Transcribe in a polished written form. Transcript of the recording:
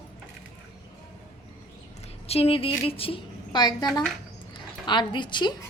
চিনি দিয়ে দিচ্ছি কয়েক দানা, আর দিচ্ছি।